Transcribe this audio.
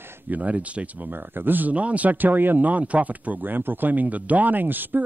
United States of America. This is a non-sectarian, non-profit program proclaiming the dawning spirit.